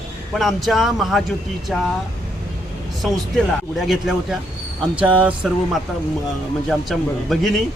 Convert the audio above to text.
पण आमच्या महाज्योतीच्या संस्थेला उड्या घेतल्या होत्या आमच्या सर्व माता, म्हणजे आमच्या भगिनी.